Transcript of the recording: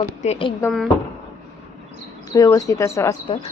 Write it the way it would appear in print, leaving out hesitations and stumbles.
मग ते एकदम व्यवस्थित असं असतं.